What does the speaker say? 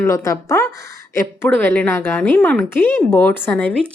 తప్ప ఎప్పుడు వెళ్ళినా కానీ మనకి బోట్స్ అనేవి.